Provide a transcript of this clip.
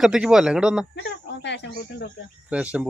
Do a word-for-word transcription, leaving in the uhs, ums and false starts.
കത്തിക്ക് പോലെ ഇങ്ങോട്ട് വന്നാ. പാഷൻ ഫ്രൂട്ട് നോക്കുക. റേഷൻ.